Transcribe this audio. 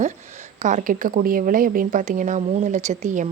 Car கேட்கக்கூடிய விலை அப்படின்னு பார்த்தீங்கன்னா 3,80,000.